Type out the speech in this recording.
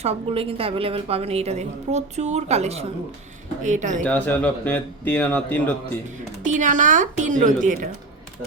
সবগুলোই কিন্তু অ্যাভেলেবেল পাবেন। এইটা দেখুন, প্রচুর কালেকশন। এটা এটা আছে হলো আপনার 3 আনা 3 রত্তি। 3 আনা 3 রত্তি এটা।